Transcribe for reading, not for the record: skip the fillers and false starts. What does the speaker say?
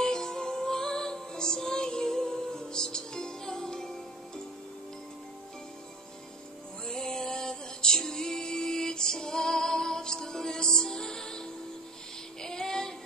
The ones I used to know, where the treetops glisten.